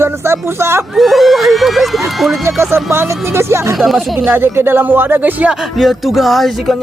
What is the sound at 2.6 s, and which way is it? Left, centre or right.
Speech, right.